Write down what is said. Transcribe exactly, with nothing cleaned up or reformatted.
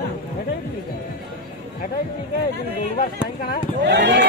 ଏଟା ଠିକ୍ ହେ, ଏଟା ଠିକ୍ ହେ, ଯେନ୍ ଦୌଡ଼ବାର ଷ୍ଟାଇଲ୍ କାଣା।